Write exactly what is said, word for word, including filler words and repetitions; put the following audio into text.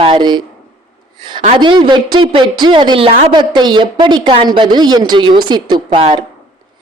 பாரு. அதில் வெற்றி பெற்று அதில் லாபத்தை எப்படி காண்பது என்று யோசித்துப் பார்.